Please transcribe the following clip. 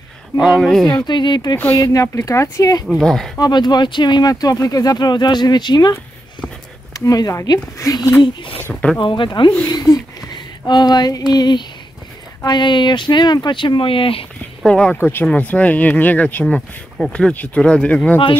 Moramo se, jer to ide i preko jedne aplikacije. Da. Oba dvoje ćemo imati tu aplikaciju, zapravo Dražen već ima. Moj dragi. Super. Ovoga dan. A ja je još nemam, pa ćemo je... Polako ćemo sve i njega ćemo uključiti u rad, znate.